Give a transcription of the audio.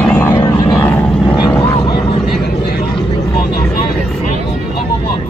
Years ago, in Pearl Harbor Navy Field on the Hawaiian Island of Oahu.